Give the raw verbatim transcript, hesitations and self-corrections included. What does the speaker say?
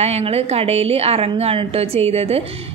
ഞങ്ങൾ കടയിൽ ഇറങ്ങുകയാണ് കേട്ടോ ചെയ്തത്.